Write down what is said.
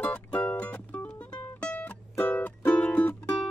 (no speech)